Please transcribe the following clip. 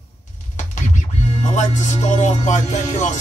I'd like to start off by thanking our